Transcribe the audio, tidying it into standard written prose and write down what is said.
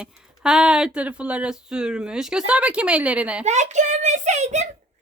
Her taraflara sürmüş. Göster bakayım ellerini. Ben görmeseydim.